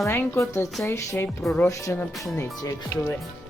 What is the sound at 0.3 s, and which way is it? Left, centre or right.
Speech, left.